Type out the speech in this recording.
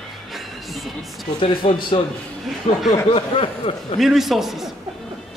Ton téléphone sonne. 1806.